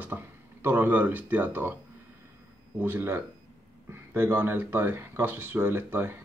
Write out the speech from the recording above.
Todella hyödyllistä tietoa uusille vegaaneille tai kasvissyöjille tai